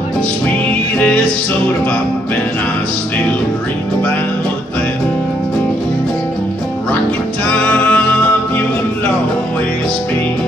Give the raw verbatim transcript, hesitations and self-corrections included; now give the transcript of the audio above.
Sweetest soda pop, and I still dream about that. Rocky Top, you'll always be.